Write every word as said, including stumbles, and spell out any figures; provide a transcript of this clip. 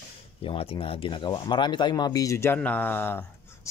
Yung ating uh, ginagawa. Marami tayong mga video dyan na.